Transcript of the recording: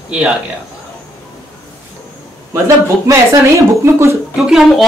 ये आ गया। मतलब बुक में ऐसा नहीं है, बुक में कुछ, क्योंकि हम।